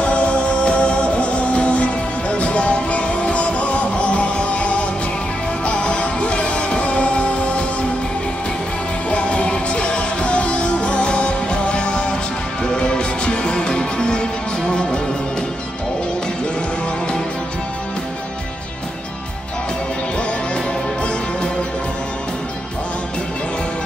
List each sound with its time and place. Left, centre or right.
0.0 s music: left
9.1 s music: left